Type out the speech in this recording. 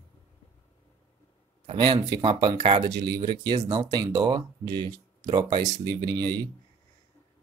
Tá vendo? Fica uma pancada de livro aqui, eles não tem dó de dropar esse livrinho aí.